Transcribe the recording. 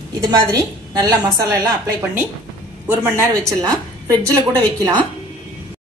இது மாதிரி நல்லா மசாலா எல்லாம் அப்ளை பண்ணி 1 மணி நேரம் வச்சிடலாம். ஃப்ரிட்ஜில் கூட வைக்கலாம்.